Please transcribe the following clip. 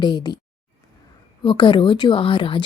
ఒకరోజు ఆ రాజు.